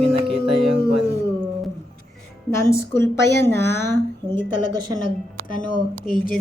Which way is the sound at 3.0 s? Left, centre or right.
Centre.